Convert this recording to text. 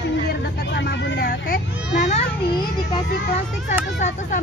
Pinggir dekat sama Bunda, oke? Nah, nanti dikasih plastik satu-satu sama.